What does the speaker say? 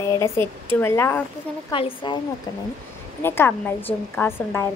സെറ്റും എല്ലാം ഇങ്ങനെ കളിസാധനങ്ങളൊക്കെ ഉണ്ടായിരുന്നു. പിന്നെ കമ്മൽ ജുംകാസ് ഉണ്ടായിരുന്നു.